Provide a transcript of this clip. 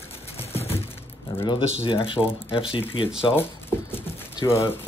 There we go. This is the actual FCP itself. To